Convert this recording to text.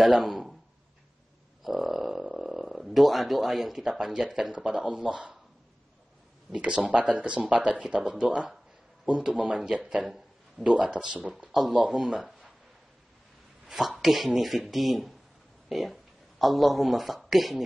Dalam doa-doa yang kita panjatkan kepada Allah, di kesempatan-kesempatan kita berdoa, untuk memanjatkan doa tersebut. Allahumma faqihni fid din. Ya. Allahumma faqihni.